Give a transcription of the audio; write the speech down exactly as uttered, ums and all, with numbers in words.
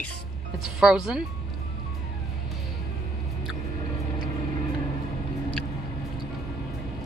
It's frozen.